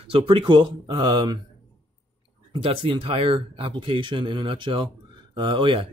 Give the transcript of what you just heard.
So pretty cool. That's the entire application in a nutshell. Oh yeah,